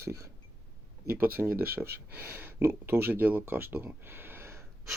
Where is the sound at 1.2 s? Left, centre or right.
Right.